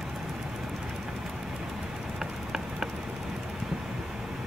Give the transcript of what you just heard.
(no speech)